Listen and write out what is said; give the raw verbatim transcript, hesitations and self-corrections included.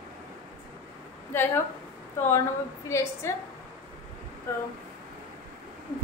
যাই হোক, তো অর্ণব ফিরে এসছে। তো।